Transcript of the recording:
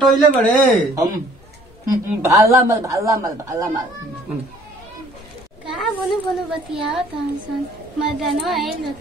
टोइले बड़े। हम भाला माल, भाला माल, भाला माल। का बोलू बोलू बतियावत हन मर्दानवा आइल।